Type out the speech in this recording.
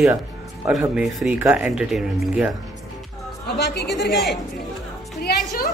और हमें फ्री का एंटरटेनमेंट मिल गया। अब बाकी किधर गए? प्रियांशु।